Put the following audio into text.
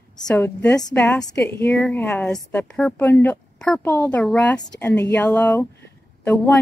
So this basket here has the purple, the rust, and the yellow. The one